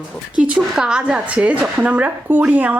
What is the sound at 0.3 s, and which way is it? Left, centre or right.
Speech, right.